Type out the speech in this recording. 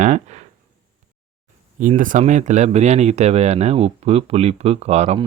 இந்த சமயத்தில் பிரியாணிக்கு தேவையான உப்பு, புளிப்பு, காரம்.